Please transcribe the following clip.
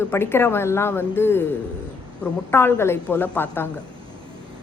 படிக்கிறவன் எல்லாம் வந்து ஒரு முட்டாள்களை போல பார்த்தாங்க.